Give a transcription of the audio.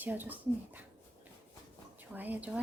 지어줬습니다. 좋아요, 좋아요.